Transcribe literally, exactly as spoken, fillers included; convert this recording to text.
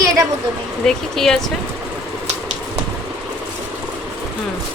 এটা প্রথমে। দেখি কি আছে। হুম।